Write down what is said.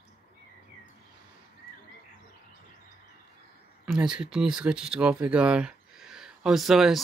Jetzt kriegt die nicht so richtig drauf, egal. Hauptsache es.